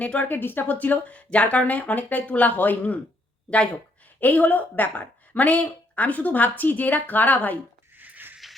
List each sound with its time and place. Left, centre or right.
0.0 s speech: left
0.3 s speech: left
4.2 s speech: left
7.9 s a sound: right